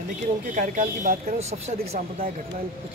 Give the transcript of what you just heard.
लेकिन उनके कार्यकाल की बात करें तो सबसे अधिक सांप्रदायिक घटनाएं कुछ।